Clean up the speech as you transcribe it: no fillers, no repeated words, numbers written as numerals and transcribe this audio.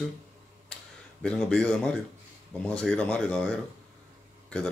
¿Vieron el video de Mario? Vamos a seguir a Mario, caballero. Que